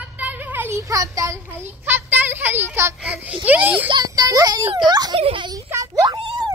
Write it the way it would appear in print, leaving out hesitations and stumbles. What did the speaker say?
Helicopter, helicopter, helicopter, helicopter, helicopter, helicopter. What are you